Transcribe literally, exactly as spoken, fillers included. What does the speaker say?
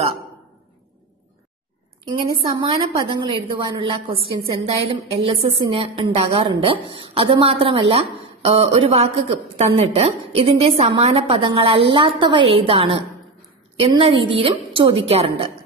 ഇങ്ങനെ സമാന പദങ്ങൾ എഴുതുവാനുള്ള ക്വസ്റ്റ്യൻസ് എന്തായാലും എൽ എസ് എസിന് ഉണ്ടാകാറുണ്ട്. അതുമാത്രമല്ല, ഒരു വാക്ക് തന്നിട്ട് ഇതിന്റെ സമാന പദങ്ങളല്ലാത്തവ ഏതാണ് എന്ന രീതിയിലും ചോദിക്കാറുണ്ട്.